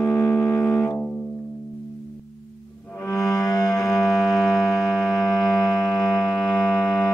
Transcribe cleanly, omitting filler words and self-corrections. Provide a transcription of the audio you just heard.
(no speech)